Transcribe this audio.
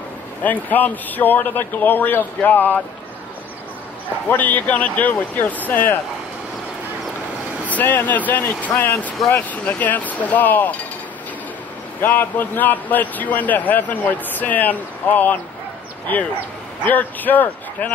And come short of the glory of God. What are you going to do with your sin? Sin is any transgression against the law. God will not let you into heaven with sin on you. Your church cannot.